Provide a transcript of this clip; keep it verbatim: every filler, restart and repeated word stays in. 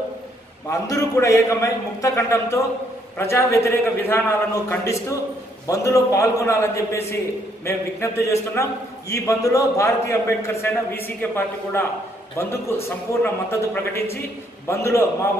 అందరూ కూడా ఏకమై ముక్త కంఠంతో ప్రజా వ్యతిరేక విధానాలను ఖండిస్తూ బంద్లో పాల్గొనాలని చెప్పేసి మేము విజ్ఞప్తి చేస్తున్నాం. ఈ బంద్లో భారతీయ అంబేద్కర్ సేన, వీసీకే పార్టీ కూడా బంద్కు సంపూర్ణ మద్దతు ప్రకటించి బంద్లో మా